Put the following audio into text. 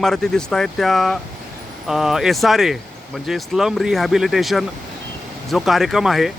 इमारती दिसत आहेत त्या SRA म्हणजे स्लम रिहॅबिलिटेशन जो कार्यक्रम आहे.